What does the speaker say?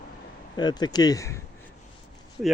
Такий.